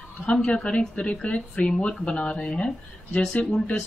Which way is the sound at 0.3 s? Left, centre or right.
Left.